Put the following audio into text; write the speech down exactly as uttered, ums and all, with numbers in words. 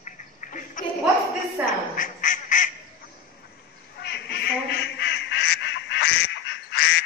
What's this sound? What's this sound?